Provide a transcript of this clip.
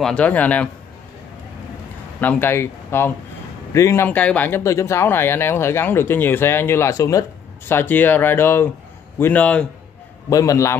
Mạnh shop nha anh em. 5 cây không? Riêng 5 cây bản chấm 4.6 này anh em có thể gắn được cho nhiều xe như là Sonic, Satria, Rider, Winner. Bên mình làm.